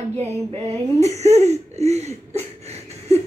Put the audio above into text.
Gang banged.